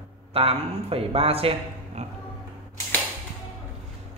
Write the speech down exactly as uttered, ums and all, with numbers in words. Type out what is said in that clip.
tám phẩy ba xăng ti mét.